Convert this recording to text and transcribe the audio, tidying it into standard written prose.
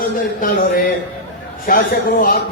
ಯತ್ನಾಳ್ ಅವರೇ, ಶಾಸಕರು.